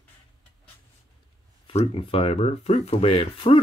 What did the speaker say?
Fruit and fiber. Fruitful Man. Fruit.